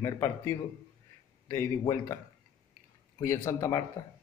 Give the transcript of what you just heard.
Primer partido de ida y vuelta. Hoy en Santa Marta.